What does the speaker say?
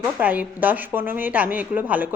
প্রায় 10-15 মিনিট আমি এগুলো ভালো করে।